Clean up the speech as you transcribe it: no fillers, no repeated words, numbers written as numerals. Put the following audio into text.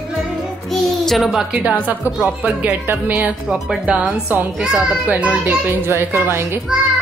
चलो बाकी डांस आपको प्रॉपर गेटअप में है, proper dance song के साथ आपको एनुअल डे पे एंजॉय करवाएंगे।